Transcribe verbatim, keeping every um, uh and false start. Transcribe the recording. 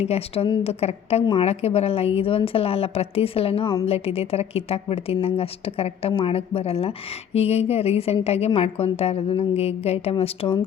ಈಗ ಅಷ್ಟೊಂದು ಕರೆಕ್ಟಾಗಿ ಮಾಡೋಕ್ಕೆ ಬರಲ್ಲ. ಇದೊಂದು ಸಲ ಅಲ್ಲ, ಪ್ರತಿ ಸಲವೂ ಆಮ್ಲೆಟ್ ಇದೇ ಥರ ಕಿತ್ತಾಕ್ಬಿಡ್ತೀನಿ. ನಂಗೆ ಅಷ್ಟು ಕರೆಕ್ಟಾಗಿ ಮಾಡೋಕ್ಕೆ ಬರಲ್ಲ. ಈಗೀಗ ರೀಸೆಂಟಾಗೆ ಮಾಡ್ಕೊತಾ ಇರೋದು. ನನಗೆ ಎಗ್ ಐಟಮ್ ಅಷ್ಟೊಂದು.